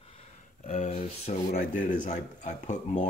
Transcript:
So what I did is I put